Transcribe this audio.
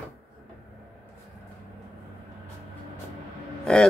And